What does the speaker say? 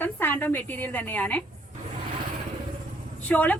സാൻഡോ material തന്നെയാണ്. Shawl.